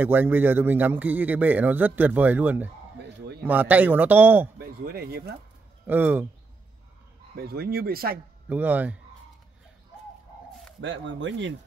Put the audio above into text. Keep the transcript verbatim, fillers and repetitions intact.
Của anh bây giờ tôi mình ngắm kỹ cái bệ nó rất tuyệt vời luôn này. Mà tay của nó to. Bệ ruối này hiếm lắm. Ừ. Bệ ruối như bệ xanh. Đúng rồi. Bệ mà mới nhìn.